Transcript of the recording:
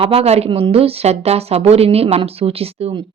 బాబాగారికి ముందు శ్రద్ధ సబూరిని మనం సూచిస్తూ.